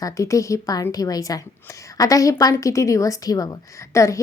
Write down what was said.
तिथे हे पान ठेवायचं आहे. आता हे पान किती दिवस ठेवावं? तर हे